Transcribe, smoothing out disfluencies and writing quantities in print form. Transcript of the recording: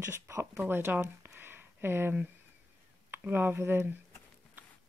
Just pop the lid on, rather than